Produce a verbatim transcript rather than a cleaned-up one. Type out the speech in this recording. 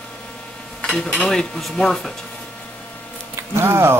See if it really was worth it. Oh.